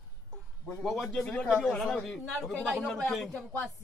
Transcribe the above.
Wajja ebirwadde byowalala obikuba ku Nalukenge.